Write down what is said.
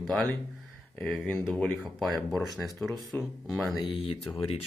Далі він доволі хапає борошнисту росу. У мене її цьогоріч.